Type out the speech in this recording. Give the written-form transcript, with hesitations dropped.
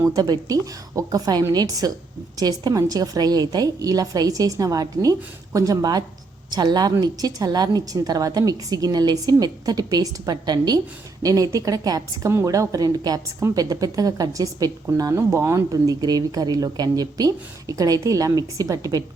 మూత పెట్టి ఒక 5 మినిట్స్ చేస్తే మంచిగా ఫ్రై అవుతాయి. ఇలా ఫ్రై చేసిన వాటిని కొంచెం బాగా చల్లారనిచ్చిన తర్వాత మిక్సీ గిన్నెలేసి మెత్తటి పేస్ట్ పట్టండి. నేనైతే ఇక్కడ క్యాప్సికమ్ కూడా ఒక 2 క్యాప్సికమ్ పెద్ద పెద్దగా కట్ చేసి పెట్టుకున్నాను, బాగుంటుంది గ్రేవీ కర్రీలోకి అని చెప్పి. ఇక్కడైతే ఇలా మిక్సీ పట్టి.